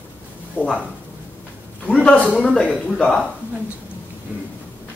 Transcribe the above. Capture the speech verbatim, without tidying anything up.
호환. 둘 다 써먹는다, 이게 둘 다. 음.